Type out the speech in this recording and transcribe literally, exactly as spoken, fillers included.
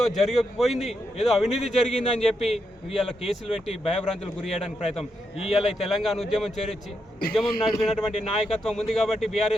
జరిగిపోయింది, ఏదో అవినీతి జరిగిందని చెప్పి ఇవాళ కేసులు పెట్టి భయభ్రాంతులు గురి చేయడానికి ప్రయత్నం. ఇవాళ తెలంగాణ ఉద్యమం చేర్చి ఉద్యమం నడిపినటువంటి నాయకత్వం ఉంది కాబట్టి బీఆర్ఎస్.